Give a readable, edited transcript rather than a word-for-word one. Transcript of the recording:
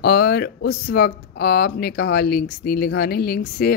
और उस वक्त आपने कहा लिंक्स नहीं लगाने, लिंक्स से।